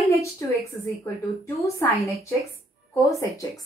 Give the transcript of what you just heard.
H2x is equal to 2 sin hx cos hx.